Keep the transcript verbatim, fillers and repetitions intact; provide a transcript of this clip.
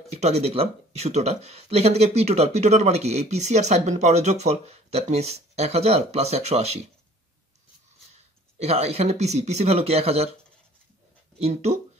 একটু আগে দেখলাম এই সূত্রটা। তাহলে এখান থেকে P total, P total মানে কি? এই পিসি আর সাইড ব্যান্ড পাওয়ারের যোগফল, that means এক হাজার প্লাস একশো আশি। এখানে পিসি, পিসি ভ্যালু কি এক হাজার ইন্টু।